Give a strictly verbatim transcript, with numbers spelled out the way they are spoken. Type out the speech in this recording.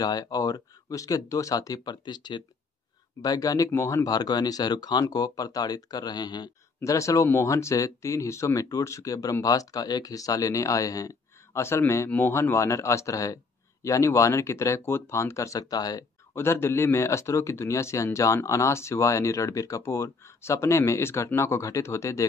राय और उसके दो साथी प्रतिष्ठित वैज्ञानिक मोहन भार्गव यानी शाहरुख खान को प्रताड़ित कर रहे हैं। दरअसल वो मोहन से तीन हिस्सों में टूट चुके ब्रह्मास्त्र का एक हिस्सा लेने आए हैं। असल में मोहन वानर अस्त्र है, यानी वानर की तरह कूद फांद कर सकता है। उधर दिल्ली में अस्त्रों की दुनिया से अनजान अनाथ शिवा यानी रणबीर कपूर सपने में इस घटना को घटित होते देख।